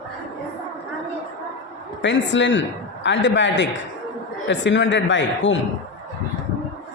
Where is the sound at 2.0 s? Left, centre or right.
Left.